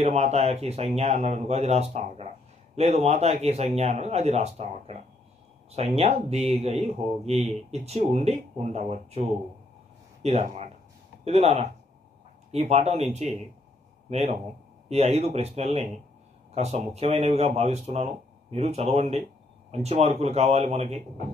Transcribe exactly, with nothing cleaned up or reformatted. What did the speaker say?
మాతాకి సంజ్ఞ అన్నాడు అనుకో, అది రాస్తాం అక్కడ. లేదు మాతాకి సంజ్ఞ అన్నాడు, అది రాస్తాం అక్కడ. సంజ్ఞ దీగై హోగి, ఇచ్చి ఉండి ఉండవచ్చు, ఇదన్నమాట. ఇది నాన్న ఈ పాఠం నుంచి నేను ఈ ఐదు ప్రశ్నల్ని కాస్త ముఖ్యమైనవిగా భావిస్తున్నాను. మీరు చదవండి, మంచి మార్కులు కావాలి మనకి.